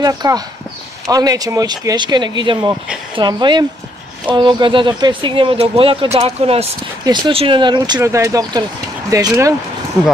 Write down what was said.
Goljaka, ali nećemo ići pješke, nego idemo tramvajem. Da do 5 stignemo do Goljaka, da ako nas je slučajno naručilo da je doktor dežuran. Da.